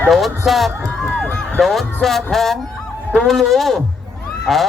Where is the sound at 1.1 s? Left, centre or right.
Centre.